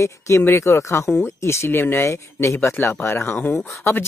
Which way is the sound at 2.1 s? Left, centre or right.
Left.